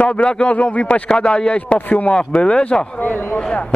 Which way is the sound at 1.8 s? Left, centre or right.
Left.